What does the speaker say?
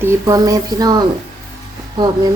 ดีพ่อแม่พี่น้อง พ่อแม่